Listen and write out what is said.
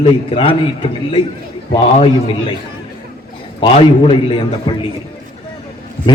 இல்லை, கிரானைட்டும் இல்லை, பாயும் இல்லை, பாய் கூட இல்லை அந்த பள்ளியில்.